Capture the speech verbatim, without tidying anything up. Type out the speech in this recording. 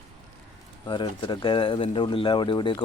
ഓരോരുത്തരൊക്കെ ഇതിന്റെ ഉള്ളിൽ അവിടെ ഇവിടെയൊക്കെ.